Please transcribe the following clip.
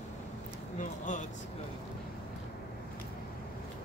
No, it's.